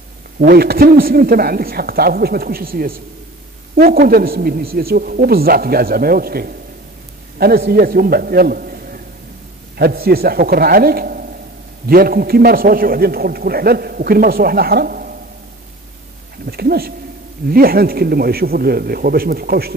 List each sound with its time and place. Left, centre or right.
0.4 s a man's voice: right
16.4 s a man's voice: right